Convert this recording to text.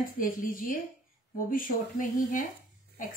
देख लीजिए, वो भी शॉर्ट में ही है।